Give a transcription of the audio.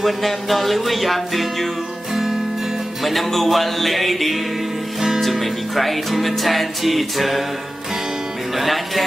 วันแนมนอนหรือว่ายามตื่นอยู่ My number one lady จะไม่มีใครที่มาแทนที่เธอ ไม่ว่านานแค่